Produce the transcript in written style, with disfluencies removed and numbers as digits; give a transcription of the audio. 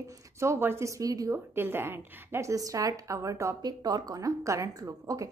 So watch this video till the end. Let's start our topic, torque on a current loop. Okay.